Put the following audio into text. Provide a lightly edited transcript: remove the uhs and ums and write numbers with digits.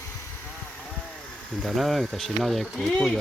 Li ntawd na, tam sim no ces kuv kuj yuav.